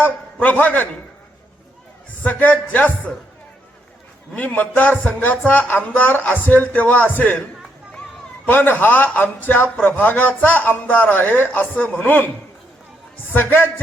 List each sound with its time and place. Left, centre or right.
0.6 s speech: left
2.2 s speech: centre
4.4 s speech: centre
8.4 s speech: left
13.3 s speech: left